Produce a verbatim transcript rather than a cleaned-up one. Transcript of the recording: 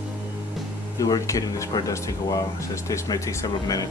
You weren't kidding, this part does take a while. It says this may take several minutes.